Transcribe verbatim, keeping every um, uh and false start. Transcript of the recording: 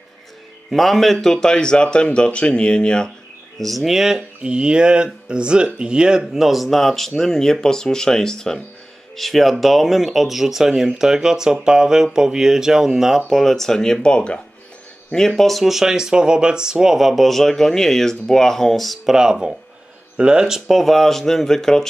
Mamy tutaj zatem do czynienia z, nie je, z jednoznacznym nieposłuszeństwem, świadomym odrzuceniem tego, co Paweł powiedział na polecenie Boga. Nieposłuszeństwo wobec Słowa Bożego nie jest błahą sprawą, lecz poważnym wykroczeniem.